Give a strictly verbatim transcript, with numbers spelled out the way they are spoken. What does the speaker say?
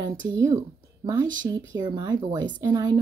Unto you, my sheep hear my voice, and I know.